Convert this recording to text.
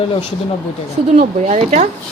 হলো শুধু 90 টাকা। শুধু 90। আর এটা?